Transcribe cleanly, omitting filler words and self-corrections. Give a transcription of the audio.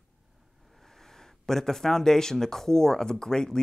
But at the foundation, the core of a great